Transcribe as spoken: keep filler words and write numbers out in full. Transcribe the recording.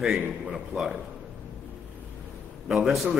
Pain when applied. Now, less.